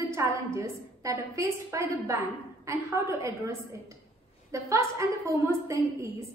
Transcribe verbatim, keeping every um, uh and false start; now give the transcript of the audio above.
The challenges that are faced by the bank and how to address it. The first and the foremost thing is